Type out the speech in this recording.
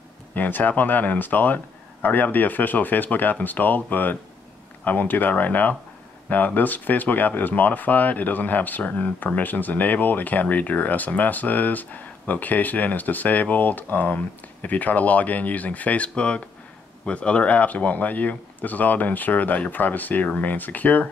You can tap on that and install it. I already have the official Facebook app installed, but I won't do that right now. Now, this Facebook app is modified. It doesn't have certain permissions enabled. It can't read your SMSs. Location is disabled. If you try to log in using Facebook with other apps, it won't let you. This is all to ensure that your privacy remains secure.